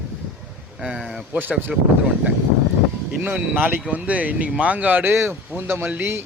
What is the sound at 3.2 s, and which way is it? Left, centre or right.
Speech, right.